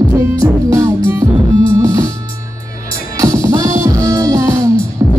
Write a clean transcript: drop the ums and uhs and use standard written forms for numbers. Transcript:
Addicted like a fool. My love.